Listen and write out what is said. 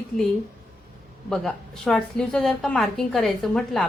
बघा, शॉर्ट स्लीवचं जर का मार्किंग करायचं म्हटलं.